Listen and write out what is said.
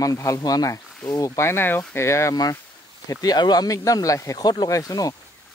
ইমান ভাল হোৱা নাই, তো উপায় নাই আৰু এয়াই আমাৰ খেতি। আৰু আমি একদম শেষত লগাইছোঁ ন।